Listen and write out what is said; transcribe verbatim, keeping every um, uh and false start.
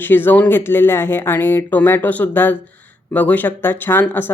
शिजवून घेतलेले आहे आणि टोमॅटोसुद्धा बघू शकता छान असा.